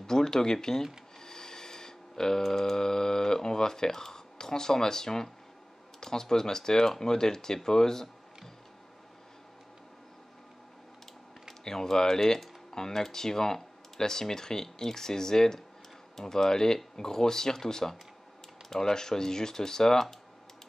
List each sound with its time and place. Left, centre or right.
0.0 s speech: centre
1.2 s a sound: left
5.9 s speech: centre
11.6 s speech: centre